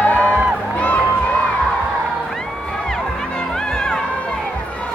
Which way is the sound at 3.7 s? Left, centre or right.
Centre.